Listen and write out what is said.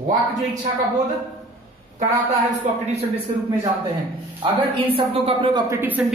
वाक्य जो इच्छा का बोध कराता है उसको ऑप्टेटिव सेंटेंस के रूप में जानते हैं। अगर इन शब्दों का प्रयोग ऑप्टेटिव सेंटेंस।